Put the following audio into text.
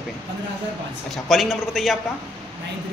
15,500। अच्छा, calling number बताइए आपका। 93।